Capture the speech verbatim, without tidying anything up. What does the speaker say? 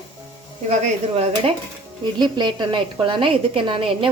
ಇವಾಗ ಇದ್ರ ಒಳಗಡೆ ಇಡ್ಲಿ ಪ್ಲೇಟನ್ನು ಇಟ್ಕೊಳ್ಳೋಣ. ಇದಕ್ಕೆ ನಾನು ಎಣ್ಣೆ.